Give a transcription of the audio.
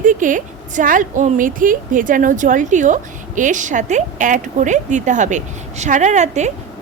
এদিকে চাল ও মেথি ভেজানো জলটিও এর সাথে অ্যাড করে দিতে হবে। সারা রাতে।